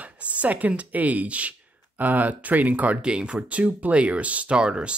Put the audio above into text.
Second Age trading card game for 2 players, starter.